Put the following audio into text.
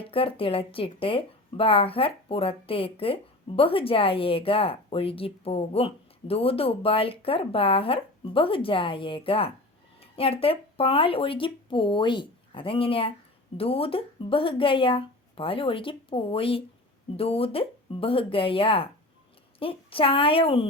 കർ തിളച്ചിട്ട്, ബാഹർ പുറത്തേക്ക്, ബഹ് ജായേഗ ഒഴുകിപ്പോകും. ദൂത് ഉബാൽക്കർ ബാഹർ ബഹ് ജായേഗ. ഇനി അടുത്ത് പാൽ ഒഴുകിപ്പോയി. അതെങ്ങനെയാ? ദൂത് ബഹ് ഗയ. പാൽ ഒഴുകിപ്പോയി. ദൂത് ബഹ് ഗയ. ഇനി ചായ.